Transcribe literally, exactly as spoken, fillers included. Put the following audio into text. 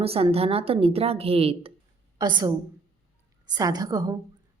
अनुसंधानात निद्रा घेत. असो. साधक हो.